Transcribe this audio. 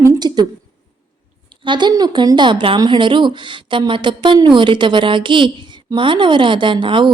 ಮಿಂಚಿತು. ಅದನ್ನು ಕಂಡ ಬ್ರಾಹ್ಮಣರು ತಮ್ಮ ತಪ್ಪನ್ನು ಅರಿತವರಾಗಿ, ಮಾನವರಾದ ನಾವು.